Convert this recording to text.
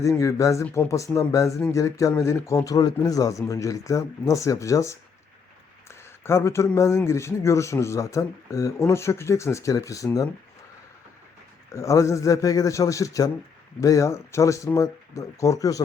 Dediğim gibi benzin pompasından benzinin gelip gelmediğini kontrol etmeniz lazım öncelikle. Nasıl yapacağız? Karbüratörün benzin girişini görürsünüz zaten. Onu sökeceksiniz kelepçesinden. Aracınız LPG'de çalışırken veya çalıştırmak korkuyorsanız.